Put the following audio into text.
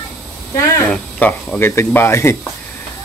ចា តោះ អូខេ ទិញបាយ។